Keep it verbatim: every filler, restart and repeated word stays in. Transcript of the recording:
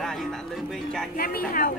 Let me help.